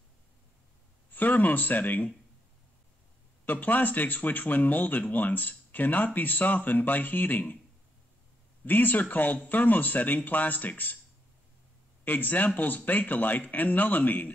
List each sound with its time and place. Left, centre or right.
1.1 s speech: left
3.4 s speech: left
8.6 s speech: left
12.0 s speech: left